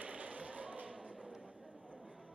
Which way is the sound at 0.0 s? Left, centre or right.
Right.